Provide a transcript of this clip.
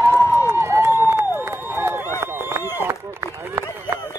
I don't know if I saw you pop up behind me or something.